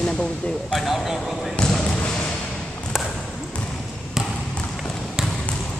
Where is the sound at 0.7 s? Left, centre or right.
Centre.